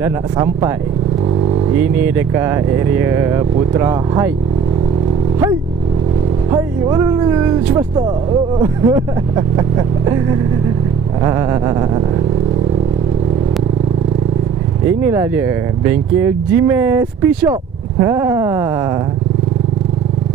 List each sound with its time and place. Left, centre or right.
0.0 s speech: centre
1.8 s speech: centre
6.5 s speech: centre
15.0 s speech: centre